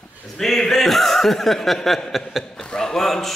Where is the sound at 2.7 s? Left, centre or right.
Centre.